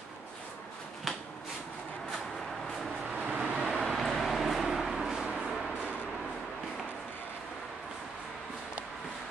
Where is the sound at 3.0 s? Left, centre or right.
Centre.